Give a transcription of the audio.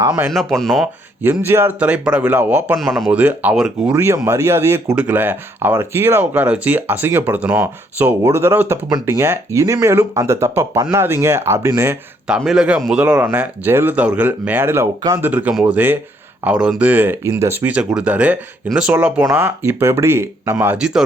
நாம் என்ன பண்ணோம், எம்ஜிஆர் திரைப்பட விழா ஓப்பன் பண்ணும்போது அவருக்கு உரிய மரியாதையே கொடுக்கல, அவரை கீழே உட்கார வச்சு அசிங்கப்படுத்தணும். ஸோ ஒரு தடவை தப்பு பண்ணிட்டீங்க, இனிமேலும் அந்த தப்பை பண்ணாதீங்க அப்படின்னு தமிழக முதல்வரான ஜெயலலிதா அவர்கள் மேடையில் உட்கார்ந்துட்டு இருக்கும்போது அவர் வந்து இந்த ஸ்பீச்சை கொடுத்தாரு. இன்னும் சொல்ல போனால் இப்போ எப்படி நம்ம அஜித்.